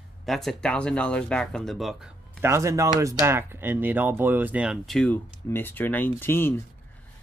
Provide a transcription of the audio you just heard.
That's $1,000 back on the book. $1,000 back, and it all boils down to Mr. 19.